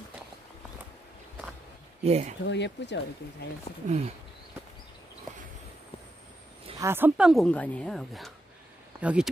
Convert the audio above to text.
예. 더 예쁘죠, 여기 자연스럽게. 다 선방 공간이에요, 여기. 여기.